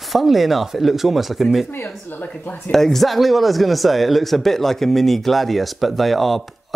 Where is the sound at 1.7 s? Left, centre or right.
Left.